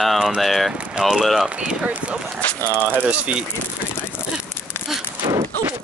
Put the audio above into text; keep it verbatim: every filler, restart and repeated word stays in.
Down there and all lit up. Feet hurt so bad. Uh, Heather's feet. Oh.